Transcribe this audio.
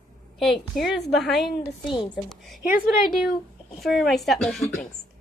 Hey, here's behind the scenes. Here's what I do for my stop motion things.